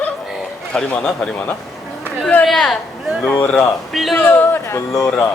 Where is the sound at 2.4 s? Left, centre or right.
Centre.